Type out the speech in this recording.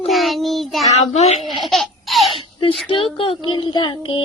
আবার দুষ্টু কোকিল ডাকে।